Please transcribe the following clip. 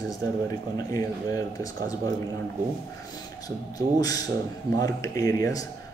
Is there where you can where this Kazubar will not go. So those marked areas.